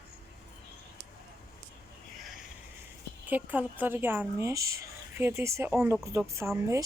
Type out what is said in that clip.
Kek kalıpları gelmiş. Fiyatı ise 19.95.